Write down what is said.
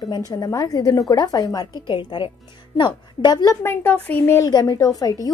To mention the marks. ಇದನ್ನು ಕೂಡ 5 ಮಾರ್ಕಿಗೆ ಕೇಳ್ತಾರೆ. ನಾವು development of female gametophyte.